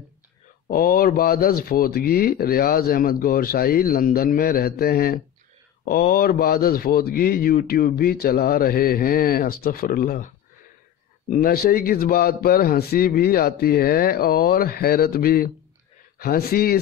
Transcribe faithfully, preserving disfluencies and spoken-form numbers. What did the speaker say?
और बाद अज़ फौतगी रियाज़ अहमद गौहर शाही लंदन में रहते हैं और बाद अज़ फौतगी यूट्यूब भी चला रहे हैं। अस्तग़फिरुल्लाह। नशई की इस बात पर हंसी भी आती है और हैरत भी। हंसी।